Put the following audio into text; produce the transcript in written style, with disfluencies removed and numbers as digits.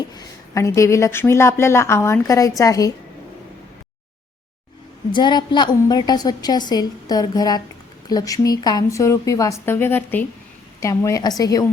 आणि देवी लक्ष्मीला आपल्याला आवाहन करायचं आहे. जर आपला उंबरठा स्वच्छ असेल तर घरात लक्ष्मी कायमस्वरूपी वास्तव्य करते. त्यामुळे असे हे.